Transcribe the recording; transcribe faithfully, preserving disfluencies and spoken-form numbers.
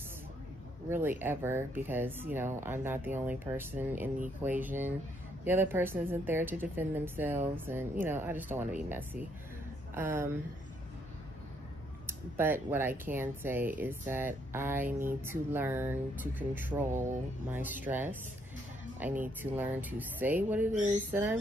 Really ever, because, you know, I'm not the only person in the equation. The other person isn't there to defend themselves, and, you know, I just don't wanna be messy. Um, but what I can say is that I need to learn to control my stress. I need to learn to say what it is that I'm